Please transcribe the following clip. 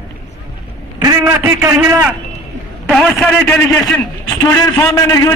དེ་རིང་ང་ཏི་ཀར་གིལ་ལ་बहुत सारे delegation student form and youth.